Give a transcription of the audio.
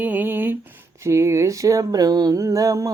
శిష్య బృందము.